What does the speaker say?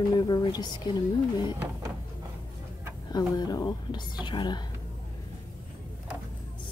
Remover, we're just gonna move it a little, just to try to.